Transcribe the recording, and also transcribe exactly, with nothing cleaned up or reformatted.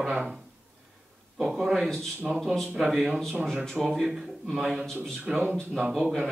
Pokora jest cnotą sprawiającą, że człowiek, mając wzgląd na Boga.